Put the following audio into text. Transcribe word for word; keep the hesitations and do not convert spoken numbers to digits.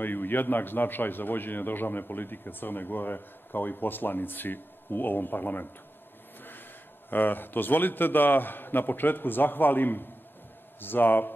Imaju jednak značaj za vođenje državne politike Crne Gore kao i poslanici u ovom parlamentu. E, dozvolite da na početku zahvalim za